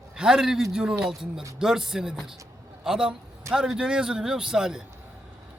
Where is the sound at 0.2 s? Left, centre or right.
Centre.